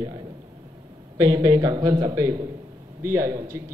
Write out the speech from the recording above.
来了。平平仝款18岁，你也用这支。